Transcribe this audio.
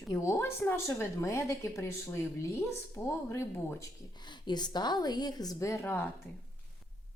І ось наші ведмедики прийшли в ліс по грибочки і стали їх збирати.